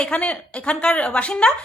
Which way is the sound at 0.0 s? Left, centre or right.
Left.